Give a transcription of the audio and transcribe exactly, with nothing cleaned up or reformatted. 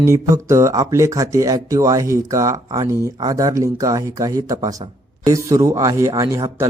त्यांनी फक्त आपले खाते ॲक्टिव्ह आहे का आणि आधार लिंक आहे का हे तपासा. ते सुरू आहे आणि हप्ता.